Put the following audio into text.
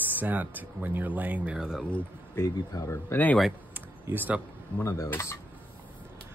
Scent when you're laying there, that little baby powder. But anyway, used up one of those.